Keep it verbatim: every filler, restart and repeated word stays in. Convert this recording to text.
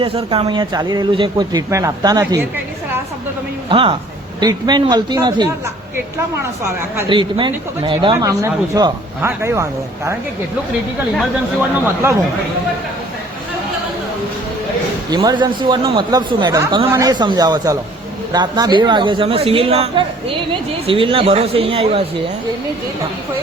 કાયદેસર કામ અહીંયા ચાલી રહેલું છે, કોઈ ટ્રીટમેન્ટ આપતા નથી. ગેરકાયદેસર આ શબ્દ તમે use હા, ટ્રીટમેન્ટ મળતી નથી. કેટલા માણસો આવે આખા ટ્રીટમેન્ટ મેડમ, આમને પૂછો. હા, કઈ વાંધો નહીં. કારણ કે કેટલું ક્રિટિકલ ઇમરજન્સી વોર્ડનો મતલબ હું ઇમરજન્સી વોર્ડનો મતલબ શું મેડમ, તમે મને એ સમજાવો. ચલો, રાતના બે વાગે છે, અમે સિવિલના એને જે સિવિલના ભરોસે અહીંયા આવ્યા છીએ. એને જે તકલીફ હોય.